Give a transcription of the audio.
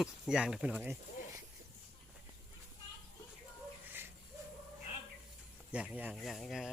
ย่างนะพี่น้องเอ้ย ย่างย่างย่างย่